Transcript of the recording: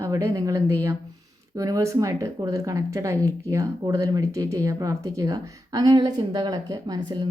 അവിടെ നിങ്ങൾ എന്ത് ചെയ്യുക, യൂണിവേഴ്സുമായിട്ട് കൂടുതൽ കണക്റ്റഡ് ആയിരിക്കുക, കൂടുതൽ മെഡിറ്റേറ്റ് ചെയ്യുക, പ്രാർത്ഥിക്കുക, അങ്ങനെയുള്ള ചിന്തകളൊക്കെ മനസ്സിൽ.